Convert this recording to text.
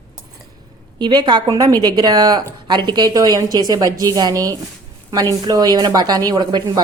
ఇవే కాకుండా మీ దగ్గర అరటికాయతో ఏమైనా చేసే బజ్జీ కానీ, మన ఇంట్లో ఏమైనా బఠానీ ఉడకబెట్టిన.